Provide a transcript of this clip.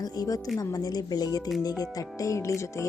ಇವತ್ತು ನಮ್ಮ ಮನೇಲಿ ಬೆಳಗ್ಗೆ ತಿಂಡಿಗೆ ತಟ್ಟೆ ಇಡ್ಲಿ ಜೊತೆಗೆ.